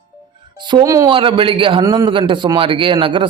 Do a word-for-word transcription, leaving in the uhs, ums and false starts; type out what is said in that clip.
ಸೋಮವಾರ ಬೆಳಿಗ್ಗೆ ಹನ್ನೊಂದು ಗಂಟೆ ಸುಮಾರಿಗೆ ನಗರ.